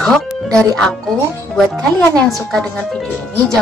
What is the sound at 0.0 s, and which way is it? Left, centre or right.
Speech, centre.